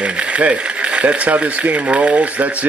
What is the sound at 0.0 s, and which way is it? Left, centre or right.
Speech, right.